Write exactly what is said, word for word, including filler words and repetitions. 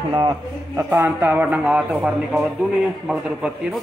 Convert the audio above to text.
කාන්තාවට නම් ආතව කර්ණිකාවක් දුනේ මලදරුපත් තියෙනවා.